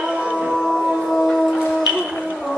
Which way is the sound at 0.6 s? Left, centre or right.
Centre.